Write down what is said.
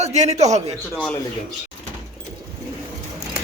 দিয়ে নিতে হবে। 100 টাকা মালের লেগে।